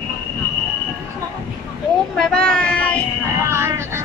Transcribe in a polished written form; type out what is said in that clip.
อุ้มบ๊ายบาย